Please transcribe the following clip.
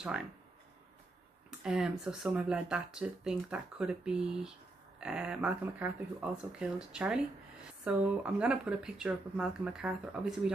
Time. So some have led that to think that could it be Malcolm MacArthur who also killed Charlie. So I'm going to put a picture up of Malcolm MacArthur. Obviously we